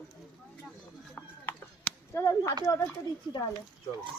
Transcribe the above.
চলো আমি ভাতের অর্ডারটা দিচ্ছি তাহলে। চলো।